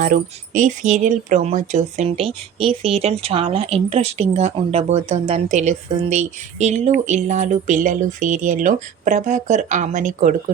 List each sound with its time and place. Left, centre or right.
0.0 s speech: right